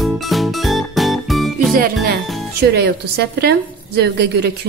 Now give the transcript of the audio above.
Üzərinə çörək otu səpirəm. Zövqə görə.